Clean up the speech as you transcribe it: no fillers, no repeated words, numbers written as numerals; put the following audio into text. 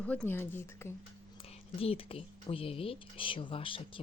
Доброго дня, дітки! Дітки, уявіть, що ваша кімната.